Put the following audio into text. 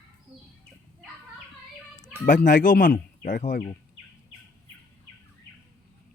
বাদ নাই গো মানুহ, কারে খাওয়াইব?